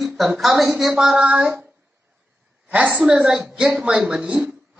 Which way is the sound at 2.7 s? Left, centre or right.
Right.